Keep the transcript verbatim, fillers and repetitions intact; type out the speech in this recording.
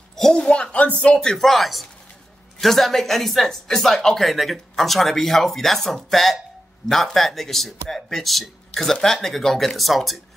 Who want unsalted fries? Does that make any sense? It's like, okay, nigga, I'm trying to be healthy. That's some fat, not fat nigga shit, fat bitch shit. Because a fat nigga gonna get the salted.